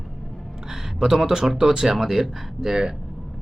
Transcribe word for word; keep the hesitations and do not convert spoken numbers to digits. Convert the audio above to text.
প্রথমত শর্ত হচ্ছে আমাদের যে।